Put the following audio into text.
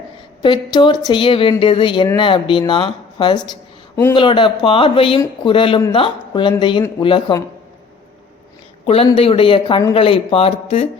பெற்றோர் செய்ய வேண்டியது என்ன அப்படின்னா, ஃபர்ஸ்ட் உங்களோட பார்வையும் குரலும் தான் குழந்தையின் உலகம். குழந்தையுடைய கண்களை பார்த்து.